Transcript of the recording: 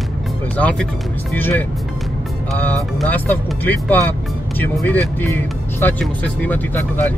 To je za Alficu koji stiže. A u nastavku klipa ćemo vidjeti šta ćemo sve snimati i tako dalje.